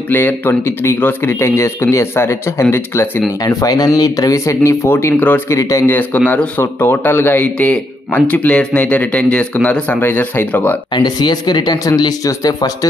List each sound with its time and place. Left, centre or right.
0.1 s speech: left
3.4 s speech: left
5.5 s speech: left
5.9 s speech: centre
11.0 s speech: left